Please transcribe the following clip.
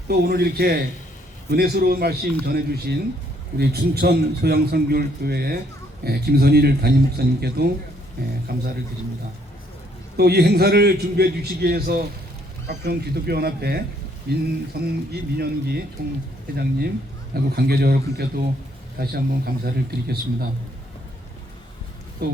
또 오늘 이렇게 은혜스러운 말씀 전해주신 우리 춘천 소양성결교회의 김선일 담임 목사님께도 감사를 드립니다. 또 이 행사를 준비해 주시기 위해서 가평 기독교연합회 민선기 민연기 총회장님 그리고 관계자 여러분께도 다시 한번 감사를 드리겠습니다. 또